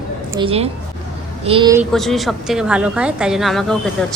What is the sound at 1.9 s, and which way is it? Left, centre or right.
Speech, centre.